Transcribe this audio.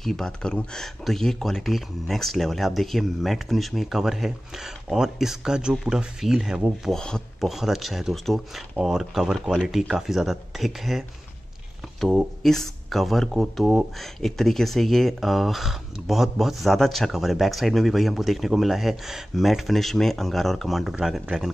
की बात करूं तो ये क्वालिटी एक नेक्स्ट लेवल है। आप देखिए मैट फिनिश में ये कवर है और इसका जो पूरा फील है वो बहुत बहुत अच्छा है दोस्तों। और कवर क्वालिटी काफ़ी ज़्यादा थिक है, तो इस कवर को तो एक तरीके से ये बहुत बहुत ज़्यादा अच्छा कवर है। बैक साइड में भी वही हमको देखने को मिला है, मैट फिनिश में अंगारा और कमांडो ड्रैगन।